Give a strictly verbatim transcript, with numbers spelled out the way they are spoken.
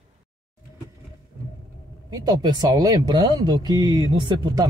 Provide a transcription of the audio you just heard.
Então, pessoal, lembrando que no sepultamento